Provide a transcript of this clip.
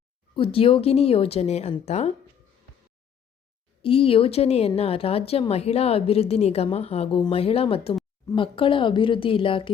ಉದ್ಯೋಗಿನಿ ಯೋಜನೆ ಅಂತ. ಈ ಯೋಜನೆಯನ್ನು ರಾಜ್ಯ ಮಹಿಳಾ ಅಭಿವೃದ್ಧಿ ನಿಗಮ ಹಾಗೂ ಮಹಿಳಾ ಮತ್ತು ಮಕ್ಕಳ ಅಭಿವೃದ್ಧಿ ಇಲಾಖೆ.